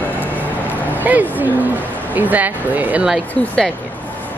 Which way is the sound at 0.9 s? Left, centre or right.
Right.